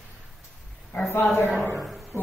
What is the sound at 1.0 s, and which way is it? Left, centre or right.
Speech, left.